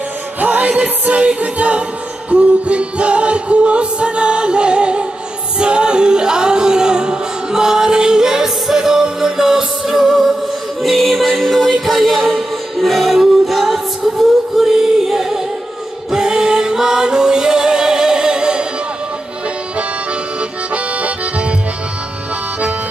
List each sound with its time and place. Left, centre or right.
0.4 s music: right
20.3 s accordion: right